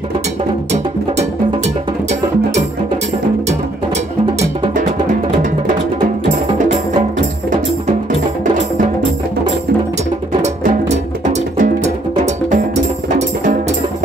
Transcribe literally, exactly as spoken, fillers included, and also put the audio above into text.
(no speech)